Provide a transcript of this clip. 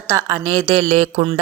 అనేదే లేకుండా.